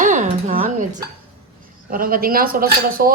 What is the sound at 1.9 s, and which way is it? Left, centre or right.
Speech, right.